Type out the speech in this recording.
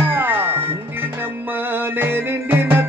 నిండినమ్మ నేనిండిన.